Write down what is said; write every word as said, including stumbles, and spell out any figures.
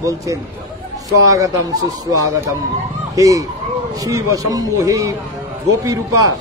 বলছেন স্বাগতম সুস্বাগতম হে শিব শম্ভু, হে গোপীরূপা।